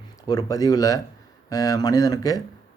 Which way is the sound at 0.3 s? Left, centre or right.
Centre.